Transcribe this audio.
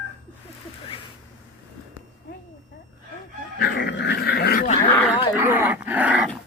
아이고, 아이고, 아이고.